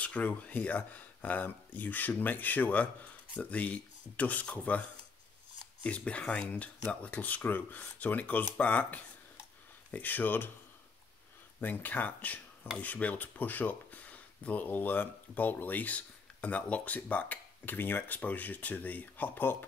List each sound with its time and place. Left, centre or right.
0.0 s speech: left
5.9 s speech: left
11.6 s speech: left